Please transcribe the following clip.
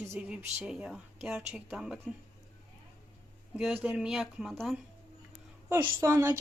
Mucizevi bir şey ya. Gerçekten bakın. Gözlerimi yakmadan. Hoş, soğan acı.